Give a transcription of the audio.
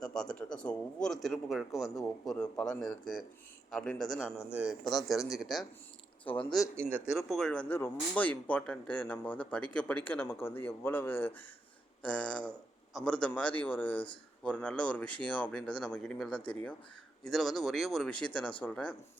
தான் பார்த்துட்ருக்கேன். ஸோ ஒவ்வொரு திருப்புகழுக்கும் வந்து ஒவ்வொரு பலன் இருக்குது அப்படின்றத நான் வந்து இப்போ தான் தெரிஞ்சுக்கிட்டேன். ஸோ வந்து இந்த திருப்புகழ் வந்து ரொம்ப இம்பார்ட்டண்ட்டு. நம்ம வந்து படிக்க படிக்க நமக்கு வந்து எவ்வளவு அமிர்தம் மாதிரி ஒரு ஒரு நல்ல ஒரு விஷயம் அப்படின்றது நமக்கு இனிமேல் தான் தெரியும். இதில் வந்து ஒரே ஒரு விஷயத்தை நான் சொல்கிறேன்.